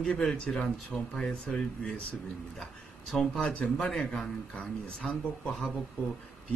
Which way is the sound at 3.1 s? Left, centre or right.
Centre.